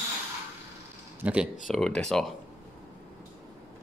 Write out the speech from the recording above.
Okay, so that's all.